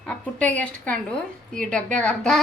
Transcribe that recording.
ಆ ಪುಟ್ಟೆಗೆ ಎಷ್ಟು ಕಂಡು ಈ ಡಬ್ಬ್ಯಾಗ ಅರ್ಧ.